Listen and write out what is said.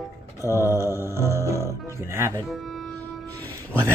You can have it. Whatever.